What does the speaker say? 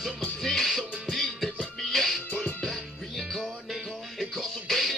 On my team, so indeed they wrap me up. But I'm back, reincarnated, incarcerated.